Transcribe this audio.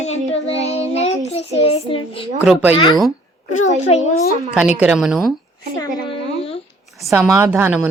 ప్రభువైన క్రీస్తు యేసు కృపయు కృపయు కనికరమును కనికరమును సమాధానమును.